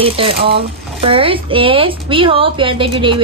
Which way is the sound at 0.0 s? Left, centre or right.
Right.